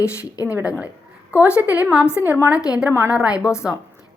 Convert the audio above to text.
പേശി എന്നിവിടങ്ങളിൽ. കോശത്തിലെ മാംസനിർമ്മാണ കേന്ദ്രമാണ് റൈബോസോം.